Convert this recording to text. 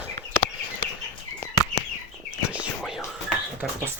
Та ё-моё. Так.